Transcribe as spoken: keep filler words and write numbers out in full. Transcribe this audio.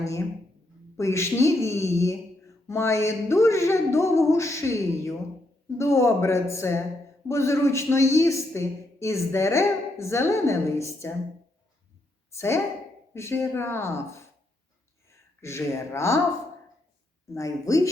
Пишні вії, має дуже довгу шию. Добре це, бо зручно їсти із дерев зелене листя. Це жираф. Жираф найвищий.